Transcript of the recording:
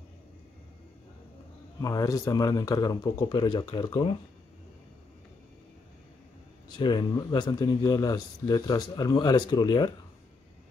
Vamos a ver si está demorando en cargar un poco, pero ya cargó. Se ven bastante nítidas las letras al scrollear.